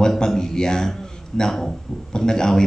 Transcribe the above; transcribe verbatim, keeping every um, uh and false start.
Pamilya na oh, pag nag-away.